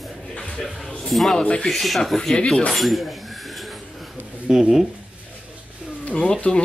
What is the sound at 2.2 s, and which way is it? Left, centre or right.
Speech, left.